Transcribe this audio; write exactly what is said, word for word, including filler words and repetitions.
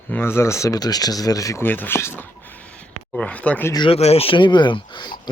No a zaraz sobie to jeszcze zweryfikuję to wszystko. Dobra, w takiej dziurze to ja jeszcze nie byłem.